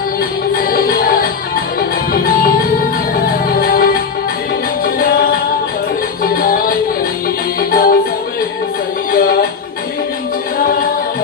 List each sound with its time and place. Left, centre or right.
0.2 s music: left
3.5 s music: left
9.1 s music: left